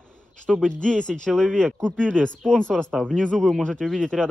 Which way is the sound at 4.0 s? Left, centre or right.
Left.